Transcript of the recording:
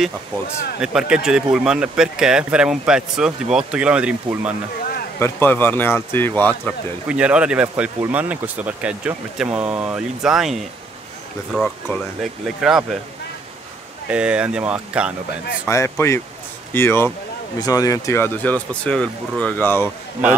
A polso. Nel parcheggio dei pullman, perché faremo un pezzo tipo 8 km in pullman. Per poi farne altri 4 a piedi. Quindi ora arriva qua il pullman in questo parcheggio. Mettiamo gli zaini, le froccole, le crape e andiamo a Cano, penso. E poi io mi sono dimenticato sia lo spazzolino che il burro cacao. Ma